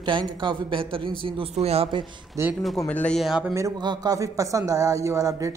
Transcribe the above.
Tank काफ़ी बेहतरीन scene दोस्तों यहाँ पे देखने को मिल रही है। यहाँ पे मेरे को काफ़ी पसंद आया ये वाला अपडेट।